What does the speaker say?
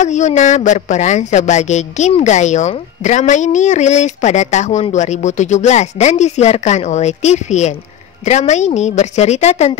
Yuna berperan sebagai Kim Gayong. Drama ini rilis pada tahun 2017 dan disiarkan oleh TVN. Drama ini bercerita tentang